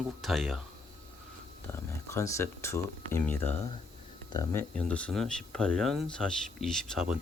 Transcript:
한국 타이어, 그 다음에 컨셉2입니다. 그 다음에 연도수는 18년 40, 24번.